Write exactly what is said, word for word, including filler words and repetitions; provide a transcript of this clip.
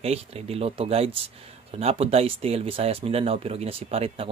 Okay, three D Lotto Guides. So naapod tayo S T L Visayas Mindanao pero ginasiparit na.